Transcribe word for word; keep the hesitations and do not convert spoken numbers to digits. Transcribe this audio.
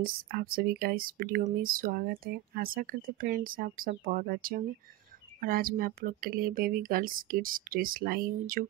आप सभी का इस वीडियो में स्वागत है। आशा करते फ्रेंड्स आप सब बहुत अच्छे होंगे। और आज मैं आप लोग के लिए baby girls kids dress लाई हूँ जो।